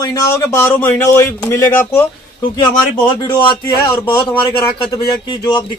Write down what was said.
महीना हो गया, 12 महीना वही मिलेगा आपको, क्योंकि हमारी बहुत वीडियो आती है और बहुत हमारे ग्राहक कहते भैया कि जो आप।